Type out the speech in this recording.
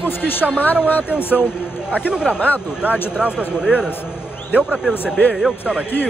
Os que chamaram a atenção. Aqui no gramado, tá, de trás das goleiras, deu para perceber, eu que estava aqui,